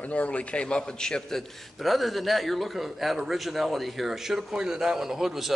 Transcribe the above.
normally came up and chipped it. But other than that, you're looking at originality here. I should have pointed it out when the hood was